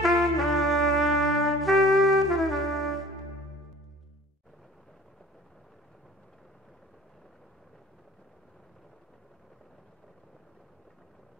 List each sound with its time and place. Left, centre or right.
0.0 s trumpet: centre